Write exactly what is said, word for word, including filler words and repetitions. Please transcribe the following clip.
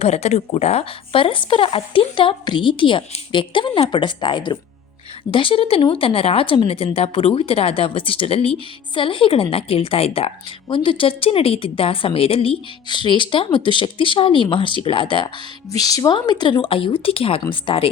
ಭರತರು ಕೂಡ ಪರಸ್ಪರ ಅತ್ಯಂತ ಪ್ರೀತಿಯ ವ್ಯಕ್ತವನ್ನು ಪಡಿಸ್ತಾ ಇದ್ರು. ದಶರಥನು ತನ್ನ ರಾಜಮನೆತನದ ಪುರೋಹಿತರಾದ ವಸಿಷ್ಠರಲ್ಲಿ ಸಲಹೆಗಳನ್ನು ಕೇಳ್ತಾ ಇದ್ದ. ಒಂದು ಚರ್ಚೆ ನಡೆಯುತ್ತಿದ್ದ ಸಮಯದಲ್ಲಿ ಶ್ರೇಷ್ಠ ಮತ್ತು ಶಕ್ತಿಶಾಲಿ ಮಹರ್ಷಿಗಳಾದ ವಿಶ್ವಾಮಿತ್ರರು ಅಯೋಧ್ಯೆಗೆ ಆಗಮಿಸ್ತಾರೆ.